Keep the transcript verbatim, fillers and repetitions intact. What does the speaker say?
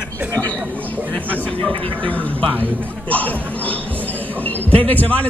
Me ne faccio venire in mente un paio. Te invece, Vale?